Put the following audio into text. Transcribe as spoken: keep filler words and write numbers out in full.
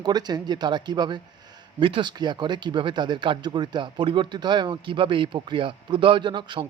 করেছেন যে তারা কীভাবে মিথস্ক্রিয়া করে, কীভাবে তাদের কার্যকারিতা পরিবর্তিত হয় এবং কীভাবে এই প্রক্রিয়া প্রদাহজনক।